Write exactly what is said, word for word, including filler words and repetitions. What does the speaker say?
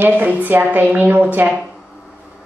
tridsiatej minúte.